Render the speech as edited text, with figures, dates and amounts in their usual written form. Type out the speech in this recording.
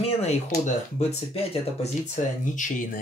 И хода bc5 эта позиция ничейная.